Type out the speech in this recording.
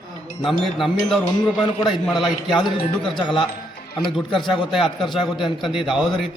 ನಮ್ಮಿಂದ ಅವ್ರು 1 ರೂಪಾಯಿನೂ ಕೂಡ ಇದು ಮಾಡಲ್ಲ. ಇದಕ್ಕೆ ಯಾವುದೇ ರೀತಿ ದುಡ್ಡು ಖರ್ಚಾಗಲ್ಲ. ಆಮೇಲೆ ದುಡ್ಡು ಖರ್ಚಾಗುತ್ತೆ, ಅದು ಖರ್ಚಾಗುತ್ತೆ ಅನ್ಕೊಂಡು ಇದು ಯಾವುದೇ ರೀತಿ.